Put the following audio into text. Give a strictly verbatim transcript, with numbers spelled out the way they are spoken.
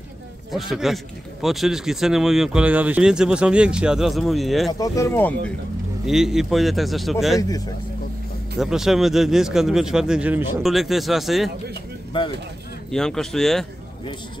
Po trzy dyszki. Po trzy dyszki. Ceny mówiłem kolega więcej, bo są więksi, a od razu mówi, nie? A to termondy. I, i po ile tak za sztukę? Po sześć dyszek. Zapraszamy do Gdańska na drugą czwartą niedzielę miesiąca. Królik to jest rasy? Belg. I on kosztuje? dwieście.